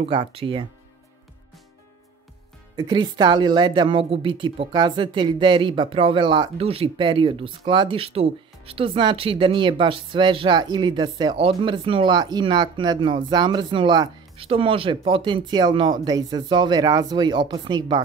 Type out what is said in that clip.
Drugačije. Kristali leda mogu biti pokazatelj da je riba provela duži period u skladištu, što znači da nije baš sveža ili da se odmrznula i naknadno zamrznula, što može potencijalno da izazove razvoj opasnih bakterija.